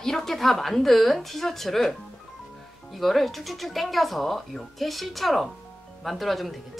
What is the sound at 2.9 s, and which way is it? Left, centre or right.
A woman's voice, centre.